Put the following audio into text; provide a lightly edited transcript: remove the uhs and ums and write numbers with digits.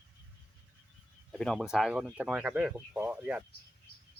ให้พี่น้องเบิ่งสายก่อนจักหน่อยครับเด้อผมขออนุญาต